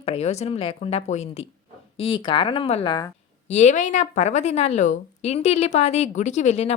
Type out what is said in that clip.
ప్రయోజనం లేకుండా పోయింది. ఈ కారణం వల్ల ఏమైనా పర్వదినాల్లో ఇంటిల్లిపాది గుడికి వెళ్ళిన.